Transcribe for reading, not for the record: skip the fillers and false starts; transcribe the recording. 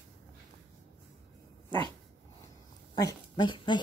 Vai, vai, vai, vai.